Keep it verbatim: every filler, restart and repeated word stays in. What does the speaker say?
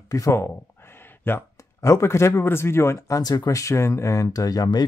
before. Yeah, I hope I could help you with this video and answer your question, and uh, yeah, maybe.